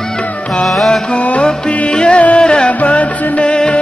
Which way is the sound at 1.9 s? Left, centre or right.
Left.